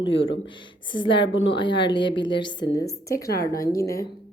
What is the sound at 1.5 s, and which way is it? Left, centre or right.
A woman's voice, left.